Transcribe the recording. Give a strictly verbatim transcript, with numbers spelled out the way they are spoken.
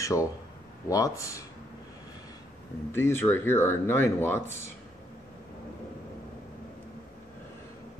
Watts. And these right here are nine watts.